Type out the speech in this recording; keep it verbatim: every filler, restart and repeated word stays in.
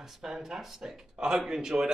That's fantastic. I hope you enjoyed it.